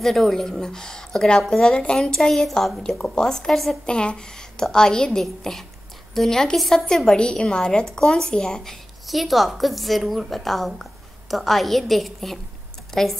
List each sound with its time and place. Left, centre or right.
0.0 s a woman's voice: centre
3.8 s a woman's voice: centre